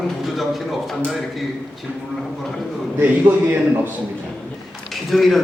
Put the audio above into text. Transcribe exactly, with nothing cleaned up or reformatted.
보조장치는 없었나 이렇게 질문을 한번 하는 거거든요. 네, 이거 외에는 없습니다. 규정이라는.